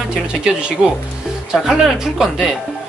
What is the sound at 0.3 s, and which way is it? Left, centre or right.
Speech, centre.